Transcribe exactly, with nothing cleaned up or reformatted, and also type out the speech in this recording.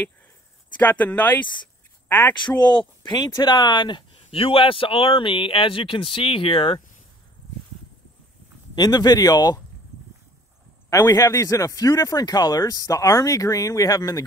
It's got the nice actual painted on U S Army, as you can see here in the video. And we have these in a few different colors. The army green, we have them in the